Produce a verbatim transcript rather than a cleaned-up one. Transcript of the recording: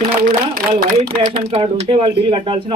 కూడా వాళ్ళు white ration card ఉంటే వాళ్ళు బిల్లు కట్టాల్సిన.